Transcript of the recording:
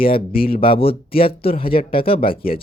বিল বাবদ 73,000 টাকা বাকি আছে।